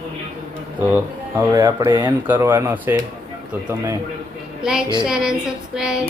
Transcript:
તો હવે આપણે એન્ડ કરવાનો છે, તો તમે Like, share and subscribe.